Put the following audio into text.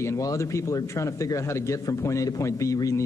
And while other people are trying to figure out how to get from point A to point B reading